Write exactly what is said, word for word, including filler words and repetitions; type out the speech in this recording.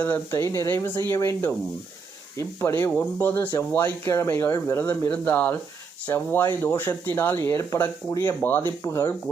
விரதத்தை நிறைவு செய்ய வேண்டும். இப்படி ஒன்பது செவ்வாய்க்கிழமைகள் விரதம் இருந்தால் செவ்வாய் தோஷத்தினால் ஏற்படக்கூடிய பாதிப்புகள்.